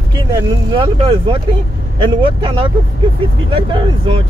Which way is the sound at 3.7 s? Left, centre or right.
Right.